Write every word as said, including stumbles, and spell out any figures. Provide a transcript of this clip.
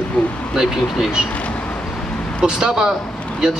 Najpiękniejszy. Postawa Jadwigi.